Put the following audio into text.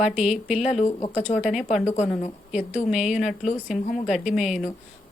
వాటి పిల్లలు ఒక్కచోటనే పండుకొనును. ఎద్దు మేయునట్లు సింహము గడ్డి మేయును.